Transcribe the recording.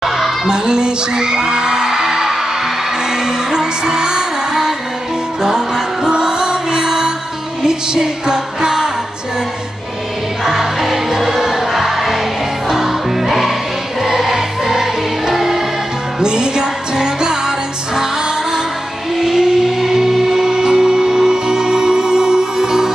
말리지 마. 이런 사랑을 너만 보면 미칠 것 같은 네 곁에 다른 사람이.